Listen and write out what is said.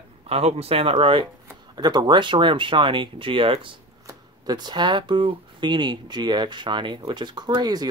I hope I'm saying that right. I got the Reshiram Shiny GX, the Tapu Fini GX Shiny, which is crazy.